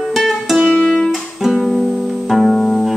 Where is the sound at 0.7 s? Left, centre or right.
Left.